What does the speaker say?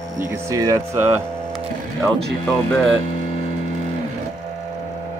You can see that's a El Cheapo bit.